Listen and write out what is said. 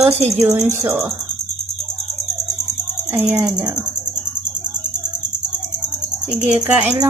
Si Junso. Ayan o. Sige, kain lang.